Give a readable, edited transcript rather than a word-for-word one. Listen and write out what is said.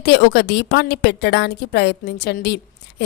అయితే ఒక దీపాన్ని పెట్టడానికి ప్రయత్నించండి.